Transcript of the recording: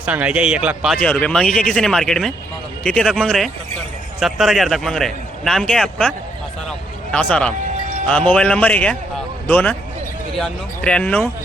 सांगायचे 1,05,000 रुपये. मांगी क्या किसी ने मार्केट में? कितने तक मांग रहे हैं? 70,000 तक मांग रहे हैं. नाम क्या है आपका? आसाराम. आसाराम. मोबाइल नंबर है क्या? दो ना. 93. 93.